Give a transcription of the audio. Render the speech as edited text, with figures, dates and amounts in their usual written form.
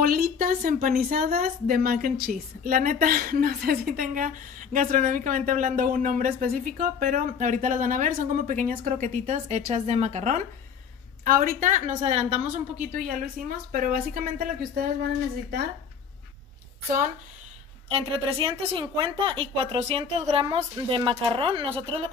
Bolitas empanizadas de mac and cheese. La neta, no sé si tenga gastronómicamente hablando un nombre específico, pero ahorita las van a ver. Son como pequeñas croquetitas hechas de macarrón. Ahorita nos adelantamos un poquito y ya lo hicimos, pero básicamente lo que ustedes van a necesitar son entre 350 y 400 gramos de macarrón. Nosotros lo